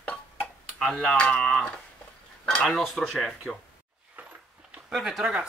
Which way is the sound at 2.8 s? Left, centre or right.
Centre.